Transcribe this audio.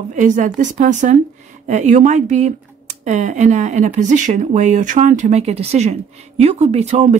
Is that this person, you might be in a position where you're trying to make a decision. You could be torn.